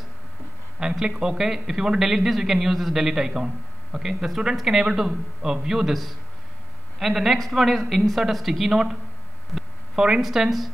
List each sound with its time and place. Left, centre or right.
0.7 s a man's voice: centre
9.6 s hum: centre
10.2 s speech: centre